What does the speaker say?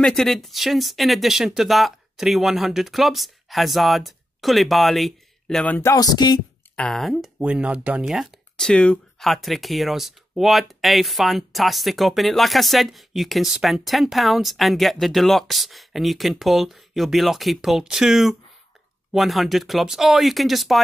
Limited editions. In addition to that, 3 100 clubs, Hazard, Koulibaly, Lewandowski, and we're not done yet, 2 Hattrick Heroes. What a fantastic opening. Like I said, you can spend £10 and get the deluxe, and you can pull, you'll be lucky, pull 2 100 clubs, or you can just buy